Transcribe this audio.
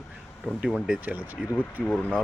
21 டே challenge, 21 நாள்.